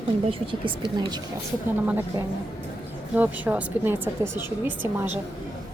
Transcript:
Бачу тільки спіднички, а сукня на манекені. Ну, якщо спідниця 1200 майже.